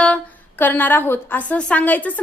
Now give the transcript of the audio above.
करणार आहोत असं सांगायचंच.